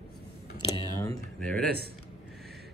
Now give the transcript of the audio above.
And there it is.